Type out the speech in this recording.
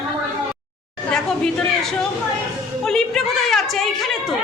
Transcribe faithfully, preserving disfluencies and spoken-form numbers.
দেখো, ভিতরে এসো। ও লিফটে কোথায় যাচ্ছে? এইখানে তো।